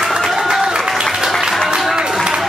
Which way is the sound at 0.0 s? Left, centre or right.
Centre.